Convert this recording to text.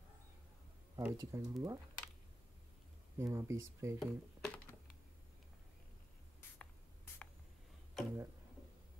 පාවිච්චි කරන්න පුළුවන්. මෙහෙම අපි ස්ප්‍රේ එකෙන්.